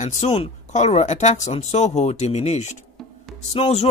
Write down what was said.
And soon, cholera attacks on Soho diminished. Snow's